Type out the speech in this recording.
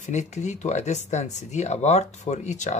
Infinitely to a distance d apart for each.